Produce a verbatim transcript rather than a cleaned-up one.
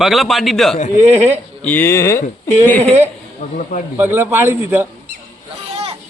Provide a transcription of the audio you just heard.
પગલા પાડી દીધા. એ એ. એ પગલા પાડી દીધા.